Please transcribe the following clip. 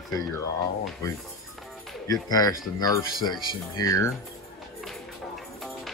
To your all as we get past the Nerf section here.